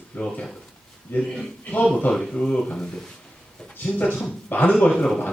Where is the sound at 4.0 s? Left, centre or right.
Left.